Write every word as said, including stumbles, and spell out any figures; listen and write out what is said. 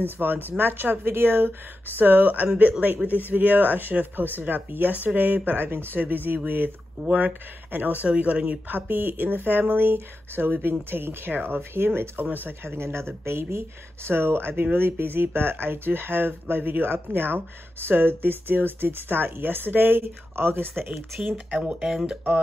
Vons matchup video. So I'm a bit late with this video. I should have posted it up yesterday, but I've been so busy with work, and also we got a new puppy in the family, so we've been taking care of him. It's almost like having another baby. So I've been really busy, but I do have my video up now. So this deals did start yesterday, August the eighteenth, and will end on